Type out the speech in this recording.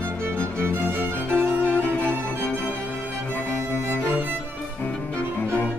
(no speech)